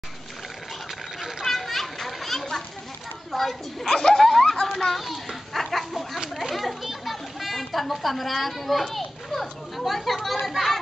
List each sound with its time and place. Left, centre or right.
1.4 s children playing: centre
3.3 s speech: centre
3.9 s speech: centre
4.2 s a sound: centre
6.3 s children playing: centre
10.4 s speech: centre